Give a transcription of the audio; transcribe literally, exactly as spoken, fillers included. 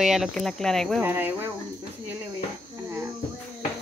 Ya lo que es la clara de huevo. Clara de huevo. Entonces yo le voy a, a